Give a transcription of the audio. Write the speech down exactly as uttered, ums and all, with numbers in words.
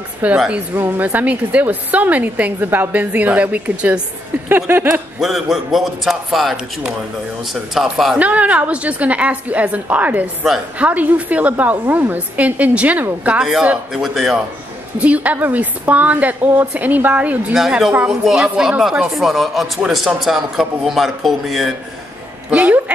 Right. Put up these rumors. I mean, because there was so many things about Benzino Right. that we could just. What, what, are, what, what were the top five that you want to know? You know, say the top five. No, no, no. I was just going to ask you as an artist. Right. How do you feel about rumors in, in general? Gossip. What they are. They what they are. Do you ever respond at all to anybody, or do you have Now, you know, well, I, problems answering those well, I'm not gonna questions? front. On, on Twitter, sometime a couple of them might have pulled me in. But I, Yeah, you've